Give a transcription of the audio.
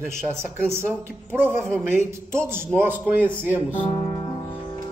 Deixar essa canção que provavelmente todos nós conhecemos.